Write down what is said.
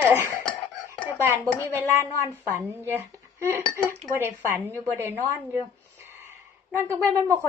แม่บ้านบ่มีเวลานอนฝันจ้ะ บ่ได้ฝันอยู่ บ่ได้นอนอยู่ นอนกลางเว็นมันบ่ค่อ